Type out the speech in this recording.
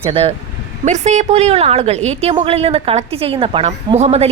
മിർസയെ പോലെയുള്ള ആളുകൾ ATMുകളിൽ നിന്ന് കളക്ട് ചെയ്യുന്ന പണം മുഹമ്മദ്.